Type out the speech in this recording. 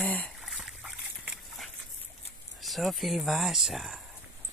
So viel Wasser.